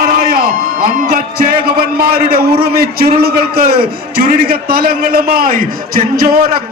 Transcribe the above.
അംഗച്ചേകവന്മാരുടെ ഉറുമി ചുരുളുകൾക്ക് ചുരുളിക തലങ്ങളുമായി ചെഞ്ചോര.